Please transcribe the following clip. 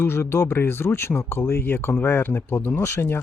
Дуже добре і зручно, коли є конвеєрне плодоношення.